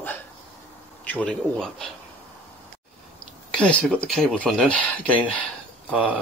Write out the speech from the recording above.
Joining it all up. Okay, so we've got the cables run down. Again,